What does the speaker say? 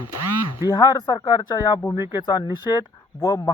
बिहार सरकारच्या या भूमिकेचा निषेध व.